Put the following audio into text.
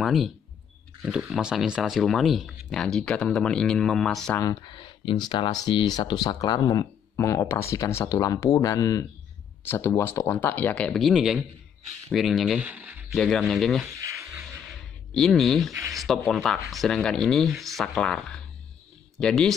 Nih, untuk masang instalasi rumah nih. Nah, jika teman-teman ingin memasang instalasi satu saklar mengoperasikan satu lampu dan satu buah stop kontak, ya kayak begini, geng. Wiringnya, geng. Diagramnya, geng ya. Ini stop kontak, sedangkan ini saklar. Jadi